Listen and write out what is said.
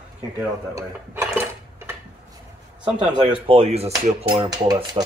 Can't get out that way. Sometimes I just use a seal puller and pull that stuff.